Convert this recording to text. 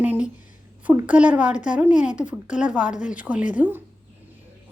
అండి. Food colour వాడతారు, నేనైతే ఫుడ్ కలర్ వాడదలుచుకోలేదు.